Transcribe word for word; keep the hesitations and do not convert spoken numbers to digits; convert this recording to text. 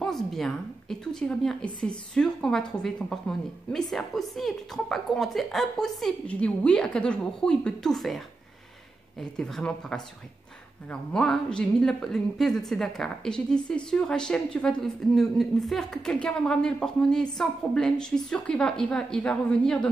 Pense bien et tout ira bien. Et c'est sûr qu'on va trouver ton porte-monnaie. Mais c'est impossible, tu te rends pas compte, c'est impossible. Je dis oui, Akadosh Baruch Hu, il peut tout faire. Elle était vraiment pas rassurée. Alors moi, j'ai mis de la, une pièce de tzedaka et j'ai dit, c'est sûr, Hachem, tu vas nous, nous faire que quelqu'un va me ramener le porte-monnaie sans problème. Je suis sûre qu'il va, il va, il va revenir dans